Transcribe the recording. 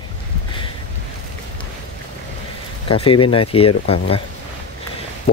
Cà phê bên này thì được khoảng